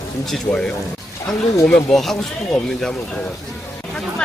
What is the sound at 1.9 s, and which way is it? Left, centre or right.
Speech, centre.